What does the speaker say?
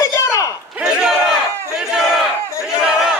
폐지하라! 폐지하라! 폐지하라! 폐지하라!